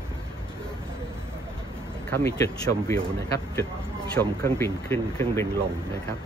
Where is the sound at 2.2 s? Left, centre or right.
Centre.